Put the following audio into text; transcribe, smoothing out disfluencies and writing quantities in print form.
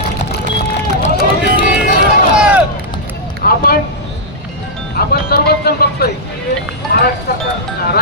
आपण सर्वच जण बघतोय की महाराष्ट्र सरकार.